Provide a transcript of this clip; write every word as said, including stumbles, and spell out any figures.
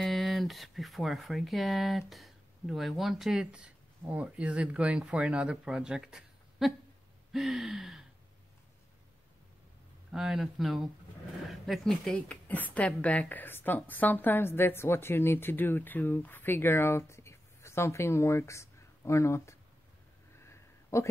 And before I forget, do I want it or is it going for another project? I don't know. Let me take a step back. Sometimes that's what you need to do to figure out if something works or not. Okay.